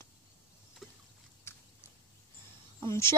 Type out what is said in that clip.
I'm